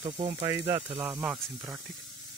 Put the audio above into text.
Pompa e dată la maxim, practic.